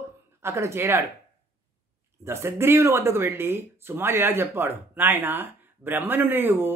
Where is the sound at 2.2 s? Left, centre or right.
Right.